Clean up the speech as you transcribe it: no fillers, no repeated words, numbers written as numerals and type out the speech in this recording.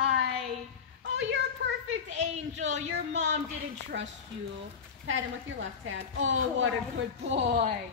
Oh, you're a perfect angel. Your mom didn't trust you. Pat him with your left hand. Oh, what a good boy.